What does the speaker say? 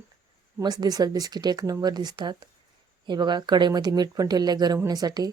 मस्त दिसतात बिस्किट, एक नंबर दिसतात. हे बघा, कढईमध्ये मीठ पण ठेवलं आहे गरम होण्यासाठी.